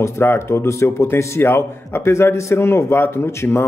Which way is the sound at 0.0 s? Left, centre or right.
Left.